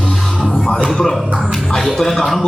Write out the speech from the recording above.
മാളികപ്പുറം അയ്യപ്പനെ കാണുമ്പോൾ.